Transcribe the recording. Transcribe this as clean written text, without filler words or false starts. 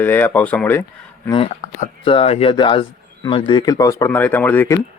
आहे या पावसामुळे. आणि आजचा आज देखील पाऊस पडणार आहे, त्यामुळे देखील.